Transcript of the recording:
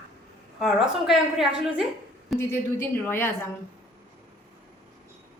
হ্যাঁ, রসম কায়াম করে আসলো যে দিতে 2 দিন রয়া যাম।